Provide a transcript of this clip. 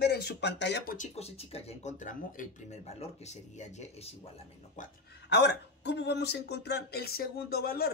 Ver en su pantalla, pues chicos y chicas, ya encontramos el primer valor, que sería y es igual a menos 4. Ahora, ¿cómo vamos a encontrar el segundo valor?